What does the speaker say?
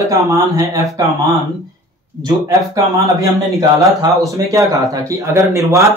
का मान है, F का मान, जो F का मान अभी हमने निकाला था उसमें क्या कहा था कि अगर निर्वात